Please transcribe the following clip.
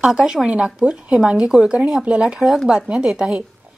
आकाशवाणी नागपूर, हेमांगी कुलकर्णी आपल्याला ठळक बातम्या देत आहे.